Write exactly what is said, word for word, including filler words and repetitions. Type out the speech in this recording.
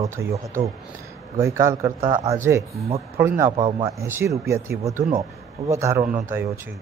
થયો હતો. ગઈકાલ કરતાં આજે મગફળીના ભાવમાં એંસી રૂપિયાથી વધુનો વધારો નોંધાયો છે.